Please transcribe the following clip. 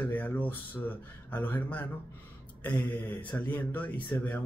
Ve a los hermanos saliendo y se ve a